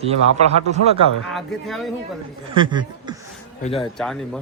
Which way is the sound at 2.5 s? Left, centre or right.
Centre.